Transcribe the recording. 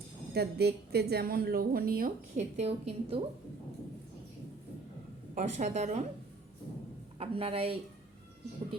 এটা দেখতে যেমন লোভনীয়, খেতেও কিন্তু অসাধারণ। আপনারা এই পুঁটি।